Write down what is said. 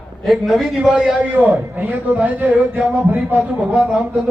એક નવી દિવાળી આવી હોય, અહીંયા તો થાય છે અયોધ્યામાં ફરી પાછું ભગવાન રામચંદ્ર.